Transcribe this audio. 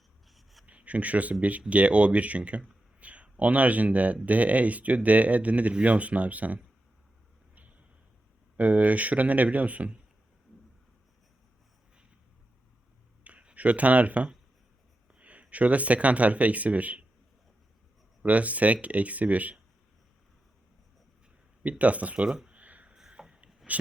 Çünkü şurası 1. GO1 çünkü. Onun haricinde DE istiyor. DE de nedir biliyor musun abi sana? Şura nere biliyor musun? Şurada tan alfa. Şurada sekant alfa eksi 1. Burada sek eksi 1. Bitti aslında soru.